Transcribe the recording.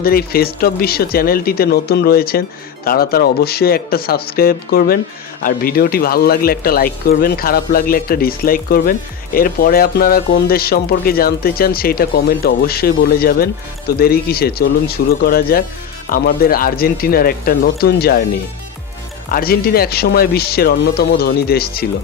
এই fest of বিশ্ব চ্যানেলটিতে নতুন রয়েছেন তারা তারা অবশ্যই একটা সাবস্ক্রাইব করবেন, আর ভিডিওটি ভালো লাগলে একটা লাইক করবেন, খারাপ লাগলে একটা ডিসলাইক করবেন। এরপরে আপনারা কোন দেশ সম্পর্কে জানতে চান সেইটা কমেন্ট অবশ্যই বলে যাবেন। তো দেরি কিসে, চলুন শুরু করা যাক আমাদের আর্জেন্টিনার একটা নতুন জার্নি। আর্জেন্টিনা একসময় বিশ্বের অন্যতম ধনী দেশ ছিল।